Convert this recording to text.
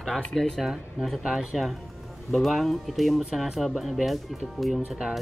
Taas guys ha, nasa taas siya. Babang, ito yung sa nasa baba na belt, ito po yung sa taas.